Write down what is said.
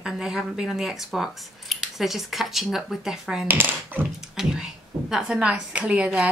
And they haven't been on the Xbox, so they're just catching up with their friends. Anyway, that's a nice clear there.